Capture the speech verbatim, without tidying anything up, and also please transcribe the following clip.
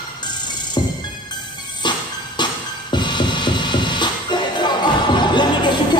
Let me get you.